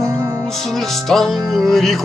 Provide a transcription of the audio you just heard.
Грустных стариков.